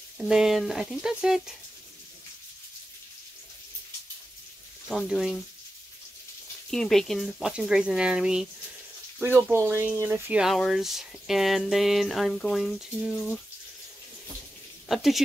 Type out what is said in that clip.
And then I think that's it. That's all I'm doing. Eating bacon, watching Grey's Anatomy. We go bowling in a few hours, and then I'm going to update you.